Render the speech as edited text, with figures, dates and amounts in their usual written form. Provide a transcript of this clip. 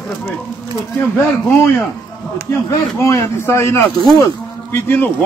Prefeito, eu tinha vergonha de sair nas ruas pedindo voto.